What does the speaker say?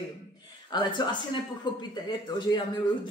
Ale co asi nepochopíte, je to, že já miluju.